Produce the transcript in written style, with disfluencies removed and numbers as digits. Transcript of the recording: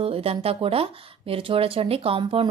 ఇదంతా కూడా మీరు చూడొచ్చండి. కాంపౌండ్.